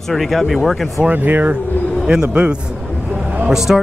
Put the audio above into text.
He got me working for him here in the booth. We're starting.